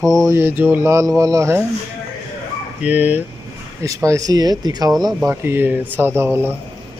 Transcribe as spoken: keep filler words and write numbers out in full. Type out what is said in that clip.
हो ये जो लाल वाला है ये स्पाइसी है, तीखा वाला, बाकी ये सादा वाला।